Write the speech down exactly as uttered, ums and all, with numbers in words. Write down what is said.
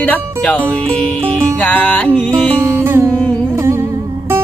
Đất trời ngả nghiêng.